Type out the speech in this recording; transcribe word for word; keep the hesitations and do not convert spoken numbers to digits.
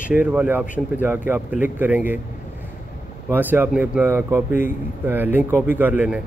Share वाले option पे जाके आप क्लिक करेंगे, वहाँ से आपने अपना copy link copy कर लेना है।